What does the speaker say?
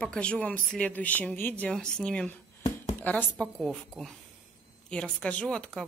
Покажу вам в следующем видео, снимем распаковку и расскажу от кого.